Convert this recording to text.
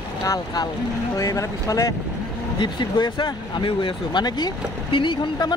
কাল। তো এইফালে পিছফালে জিপ চিপ গৈ আছে, আমিও গৈ আছোঁ। মানে কি 3 ঘণ্টামান।